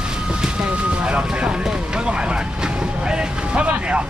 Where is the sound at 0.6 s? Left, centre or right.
Right.